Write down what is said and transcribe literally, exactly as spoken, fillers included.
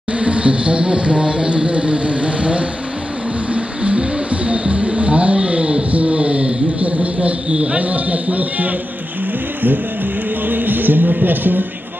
C'est très dur pour organiser des belles épreuves. Allez, c'est Lucien Briquet qui relance la course. C'est mon poisson.